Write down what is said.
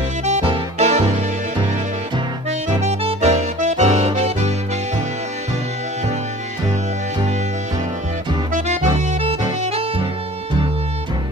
(no speech)